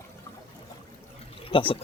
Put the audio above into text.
That's a